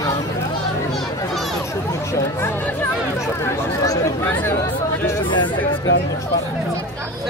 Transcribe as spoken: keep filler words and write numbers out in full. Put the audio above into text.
Siódmy ksiądz. Jeszcze miałem taki plan do czwartku.